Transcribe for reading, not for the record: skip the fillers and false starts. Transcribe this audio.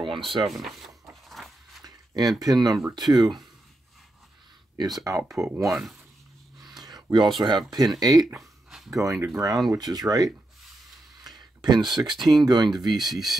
17. And pin number 2 is output 1. We also have pin 8 going to ground, which is right. Pin 16 going to VCC.